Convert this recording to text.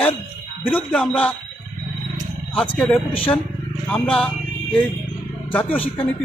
এর বিরুদ্ধে আমরা আজকে ডেপুটেশন, আমরা এই জাতীয় শিক্ষানীতি।